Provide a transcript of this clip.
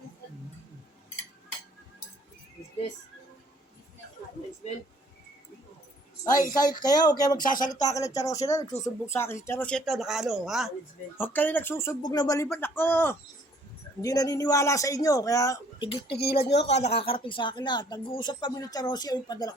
Business. Management. Ay, kaya huwag kayo magsasalita ka ng Charosi na, nagsusumbong sa akin si Charosi ito, nakaano, ha? Huwag kayo nagsusumbong na maliban ako. Hindi naniniwala sa inyo, kaya tigil-tigilan niyo ako, nakakarating sa akin lahat. Nag-uusap kami ni Charosi, ay padala.